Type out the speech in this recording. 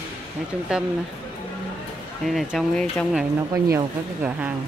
Cái trung tâm đây là trong này nó có nhiều các cái cửa hàng.